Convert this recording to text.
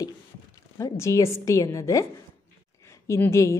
GST എന്നത് ഇന്ത്യയിൽ.